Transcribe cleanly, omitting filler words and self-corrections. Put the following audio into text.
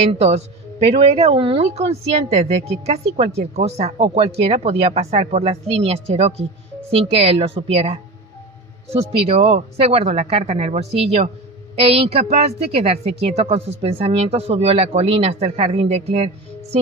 Pero era aún muy consciente de que casi cualquier cosa o cualquiera podía pasar por las líneas Cherokee sin que él lo supiera. Suspiró, se guardó la carta en el bolsillo e, incapaz de quedarse quieto con sus pensamientos, subió la colina hasta el jardín de Claire.